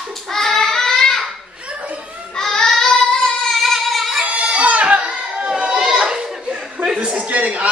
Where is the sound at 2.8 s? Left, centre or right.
Centre.